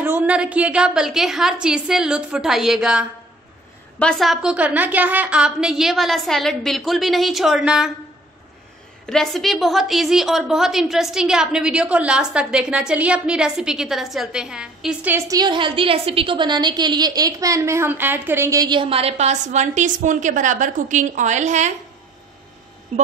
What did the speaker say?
महरूम न रखिएगा, बल्कि हर चीज़ से लुत्फ उठाइएगा। बस आपको करना क्या है, आपने ये वाला सैलड बिल्कुल भी नहीं छोड़ना। रेसिपी बहुत इजी और बहुत इंटरेस्टिंग है, आपने वीडियो को लास्ट तक देखना। चलिए अपनी रेसिपी की तरफ चलते हैं। इस टेस्टी और हेल्दी रेसिपी को बनाने के लिए एक पैन में हम ऐड करेंगे, ये हमारे पास 1 टीस्पून के बराबर कुकिंग ऑयल है।